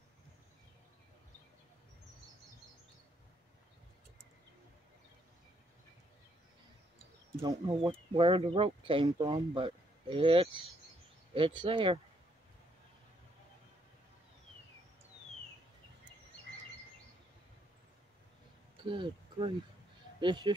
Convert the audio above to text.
Don't know where the rope came from, but it's there. Good grief. This just